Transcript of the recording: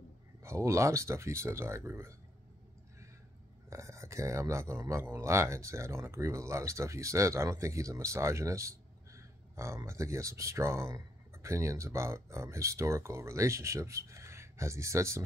A whole lot of stuff he says I agree with. Okay, I'm not gonna lie and say I don't agree with a lot of stuff he says. I don't think he's a misogynist. I think he has some strong opinions about historical relationships. Has he said some